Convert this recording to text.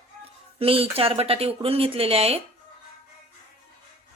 मी 4 बटाटे उकडून घेतलेले आहेत.